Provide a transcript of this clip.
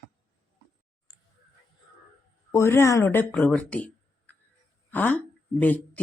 ഒരാളുടെ പ്രവൃത്തി ആ വ്യക്തി.